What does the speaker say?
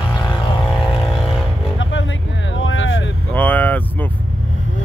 Na pełnej kurwie. O Jezu. O Jezu, znów.